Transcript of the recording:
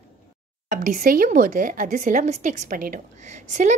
அப்படி செய்யும்போது அது சில மிஸ்டேக்ஸ் பண்ணிடும். சில